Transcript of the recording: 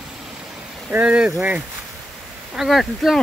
There it is, man. I got some.